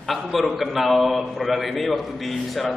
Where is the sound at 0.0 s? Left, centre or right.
Centre.